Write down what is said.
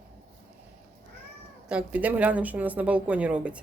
Так, підемо глянемо, що у нас на балконі робиться.